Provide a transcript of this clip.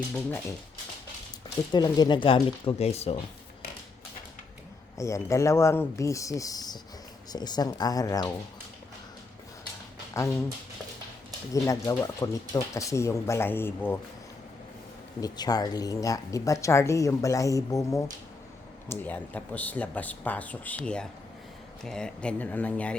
Nga eh. Ito lang ginagamit ko, guys, oh. Ayan, dalawang bisis sa isang araw ang ginagawa ko nito kasi yung balahibo ni Charlie nga. Di ba, Charlie, yung balahibo mo? Ayan, tapos labas-pasok siya. Kaya ganun ang nangyari.